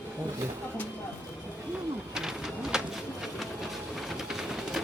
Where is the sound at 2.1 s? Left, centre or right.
Centre.